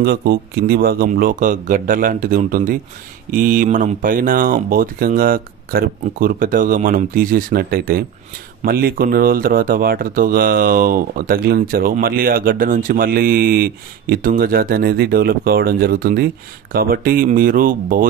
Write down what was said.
తుంగకు కింది భాగంలో ఒక గడ్డ లాంటిది ఉంటుంది. ఈ మనం పైన భౌతికంగా కురుపెతగా మనం తీసేసినట్టయితే మళ్ళీ కొన్ని రోజుల తర్వాత వాటర్తో తగిలించరు, మళ్ళీ ఆ గడ్డ నుంచి మళ్ళీ ఈ తుంగ జాతి అనేది డెవలప్ కావడం జరుగుతుంది. కాబట్టి మీరు.